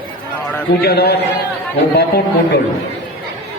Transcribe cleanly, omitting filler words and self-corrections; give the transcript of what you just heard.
পূজা Das ও Bapan মণ্ডল।